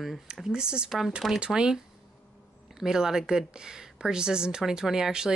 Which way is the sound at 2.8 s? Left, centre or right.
Centre.